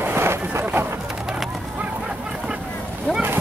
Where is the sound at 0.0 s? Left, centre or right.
Right.